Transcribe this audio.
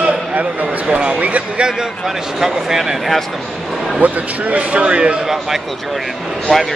I don't know what's going on. We got to go find a Chicago fan and ask them what the true story is about Michael Jordan, why they're